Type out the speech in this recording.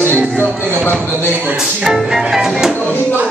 Something about the name of Jesus. You know, he knows.